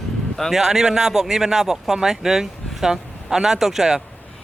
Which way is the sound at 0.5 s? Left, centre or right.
Centre.